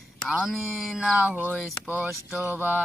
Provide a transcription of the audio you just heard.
আমি না হই স্পষ্ট।